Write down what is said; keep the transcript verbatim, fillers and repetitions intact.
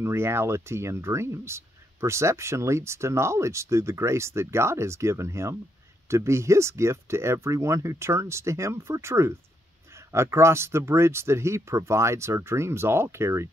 Reality and dreams. Perception leads to knowledge through the grace that God has given him to be his gift to everyone who turns to him for truth. Across the bridge that he provides, our dreams all carry.